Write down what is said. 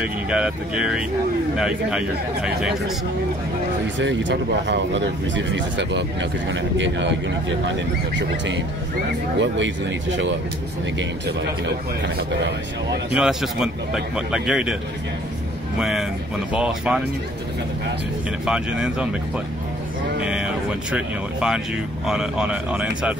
And you got at the Gary. Now you're dangerous. So you said you talked about how other receivers need to step up, you know, because you're gonna get London a triple team. What ways do they need to show up in the game to, like, you know, kind of help that balance? You know, that's just when like Gary did. When the ball is finding you and it finds you in the end zone, make a play. And when you know, it finds you on an inside